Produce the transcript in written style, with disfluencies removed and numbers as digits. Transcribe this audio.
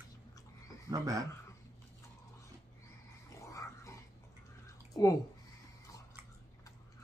Not bad. Whoa.